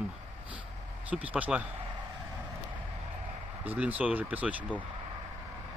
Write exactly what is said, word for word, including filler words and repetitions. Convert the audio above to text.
Супесь пошла. С глинцой уже песочек был.